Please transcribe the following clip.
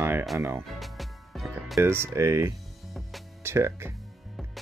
I know. Okay. Is a tick.